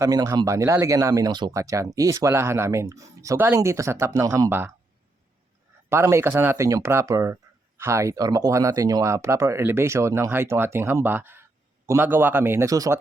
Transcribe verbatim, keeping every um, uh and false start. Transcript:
Kami ng hamba, nilalagyan namin ng sukat yan. Iiskwalahan namin. So galing dito sa top ng hamba, para maikasa natin yung proper height or makuha natin yung uh, proper elevation ng height ng ating hamba, gumagawa kami, nagsusukat.